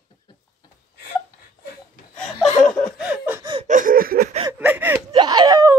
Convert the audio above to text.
Chả đâu.